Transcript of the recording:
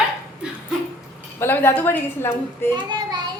বলে আমি দাদু বাড়ি গেছিলাম ঘুরতে।